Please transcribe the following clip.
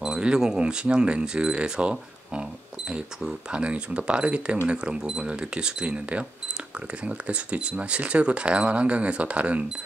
1200 신형 렌즈에서 AF 반응이 좀 더 빠르기 때문에 그런 부분을 느낄 수도 있는데요. 그렇게 생각될 수도 있지만 실제로 다양한 환경에서 다른